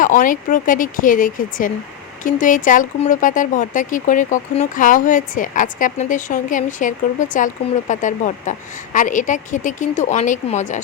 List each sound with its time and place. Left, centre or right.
0.0 s speech: left